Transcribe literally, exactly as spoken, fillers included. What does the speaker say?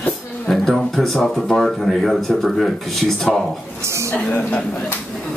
And don't piss off the bartender. You gotta tip her good, 'cause she's tall.